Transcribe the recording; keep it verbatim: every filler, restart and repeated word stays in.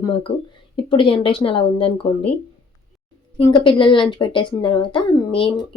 మాకు. ఇప్పుడు జనరేషన్ అలా ఉందనుకోండి. ఇంకా పిల్లలు లంచ్ పెట్టేసిన తర్వాత మేము.